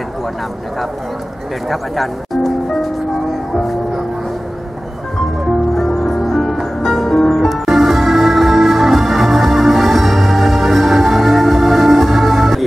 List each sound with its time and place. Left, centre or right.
1.7 s speech: centre
6.0 s music: centre